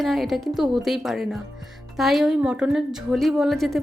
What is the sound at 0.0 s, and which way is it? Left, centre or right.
A woman's voice, centre.